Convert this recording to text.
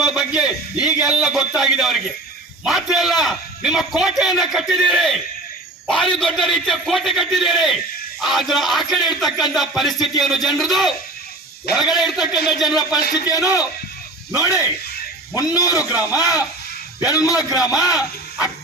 ಬಗ್ಗೆ ಈಗೆಲ್ಲ ಗೊತ್ತಾಗಿದೆ ಅವರಿಗೆ. ಮಾತ್ರ ಅಲ್ಲ, ನಿಮ್ಮ ಕೋಟೆಯನ್ನ ಕಟ್ಟಿದ್ದೀರಿ, ಭಾರಿ ದೊಡ್ಡ ರೀತಿಯ ಕೋಟೆ ಕಟ್ಟಿದ್ದೀರಿ. ಆದ್ರೆ ಆ ಕಡೆ ಇರ್ತಕ್ಕಂಥ ಪರಿಸ್ಥಿತಿಯನ್ನು ಜನರದು, ಒಳಗಡೆ ಇರ್ತಕ್ಕಂಥ ಜನರ ಪರಿಸ್ಥಿತಿಯನ್ನು ನೋಡಿ. 300 ಗ್ರಾಮ, ಬೆಲ್ಮ ಗ್ರಾಮ.